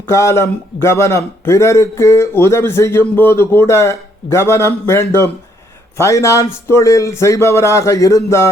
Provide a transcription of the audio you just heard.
காலம் கவனம். பிறருக்கு உதவி செய்யும் போது கூட கவனம் வேண்டும். ஃபைனான்ஸ் தொழில் செய்பவராக இருந்தால்.